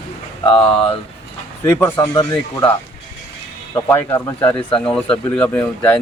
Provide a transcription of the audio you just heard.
Sweepers అందరినీ కూడా సఫాయి కర్మచారి సంఘంలో సభ్యులుగా మేము జాయిన్.